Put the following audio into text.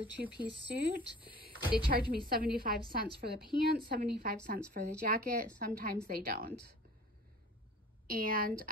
A two-piece suit. They charge me 75 cents for the pants, 75 cents for the jacket. Sometimes they don't. And